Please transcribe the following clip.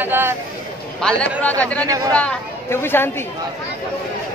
नगर, पालनपुरा, कचरानीपुरा। तेवढी शांती।